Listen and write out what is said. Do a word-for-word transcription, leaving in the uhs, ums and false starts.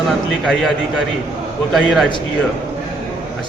प्रशासनातले काही अधिकारी व काही राजकीय.